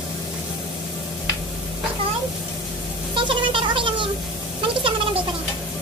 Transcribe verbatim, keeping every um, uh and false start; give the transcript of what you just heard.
Bacon. Pasensya naman pero okay lang yan. Manipis lang naman ang bacon eh.